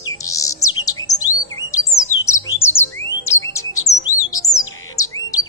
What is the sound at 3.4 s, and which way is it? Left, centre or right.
Bird, centre.